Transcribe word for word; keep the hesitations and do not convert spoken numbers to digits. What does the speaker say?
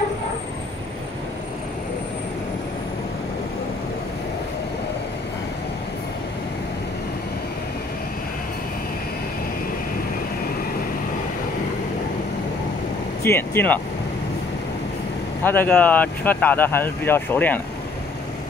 进进了，他这个车打的还是比较熟练了。